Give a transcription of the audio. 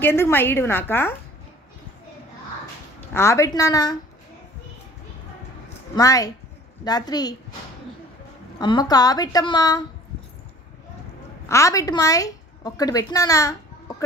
ఎందుకు మా ఈడు నాకా? ఆబెట్టినానా మాయ్ రాత్రి అమ్మ కాబెట్టమ్మా, ఆబెట్టు మాయ్, ఒక్కటి పెట్టినానా?